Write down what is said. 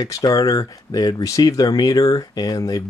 Kickstarter. They had received their meter and they've